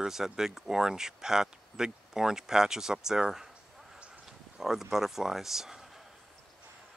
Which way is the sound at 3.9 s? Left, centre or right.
Centre.